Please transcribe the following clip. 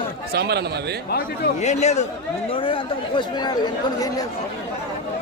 సాంబార్ అన్న మాది. ఏం లేదు, ముందు అంత కోసిపోయినాడు, వెనుకొని ఏం లేదు.